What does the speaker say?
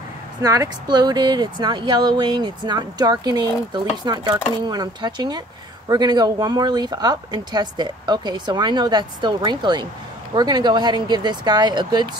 It's not exploded, it's not yellowing, it's not darkening. The leaf's not darkening when I'm touching it. We're gonna go one more leaf up and test it. Okay, so I know that's still wrinkling. We're gonna go ahead and give this guy a good